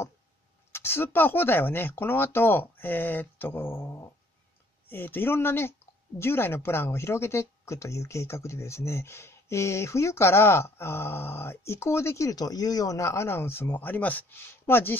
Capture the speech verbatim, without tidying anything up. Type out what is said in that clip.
スーパーホーダイはね、この後、えー、っと、えー、っと、いろんなね、従来のプランを広げていくという計画でですね、えー、冬からあ移行できるというようなアナウンスもあります。まあ、実